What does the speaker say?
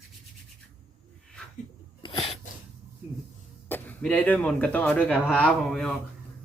ไม่ได้ด้วยมนต์ก็ต้องเอาด้วยคาถาพ่อแม่พี่น้อง